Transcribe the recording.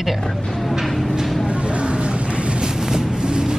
There.